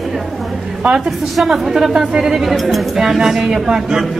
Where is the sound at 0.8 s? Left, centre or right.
Right.